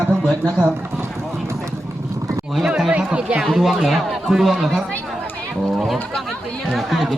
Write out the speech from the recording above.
ทั้งเบิดนะครับ หวยกับใครครับกับคุณดวงเหรอคุณดวงเหรอครับ โอ้ เออที่